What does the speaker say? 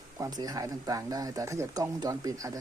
ความเสียหายต่างๆ ได้ แต่ถ้าเกิดกล้องวงจรปิดอาจจะ